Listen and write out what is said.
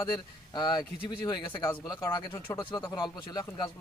আমাদের ঘিচিবিচি হয়ে গেছে গাছগুলো, কারণ আগে যখন ছোট ছিল তখন অল্প ছিল, এখন গাছগুলো।